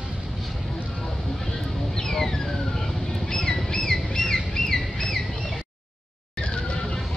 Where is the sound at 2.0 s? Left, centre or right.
Centre.